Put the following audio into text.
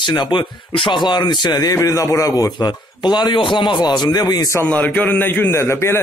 İçinə, bu uşaqların içinə deyə biri də bura qoyublar. Bunları yoxlamaq lazımdır bu insanları. Görün nə gündədirlər. Belə.